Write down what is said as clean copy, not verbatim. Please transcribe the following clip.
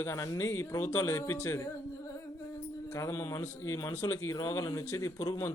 కానీ అన్నీ ఈ ప్రభుత్వాలు ఇప్పించేది కాదమ్మా. ఈ మనుషులకి ఈ రోగాలను వచ్చేది ఈ పురుగు మందు.